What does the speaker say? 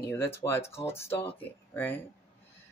you. That's why it's called stalking, right?